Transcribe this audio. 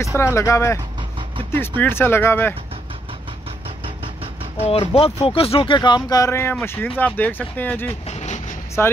किस तरह लगा हुआ है, कितनी स्पीड से लगा हुआ है और बहुत फोकस्ड होकर काम कर रहे हैं। मशीन्स आप देख सकते हैं जी सारी।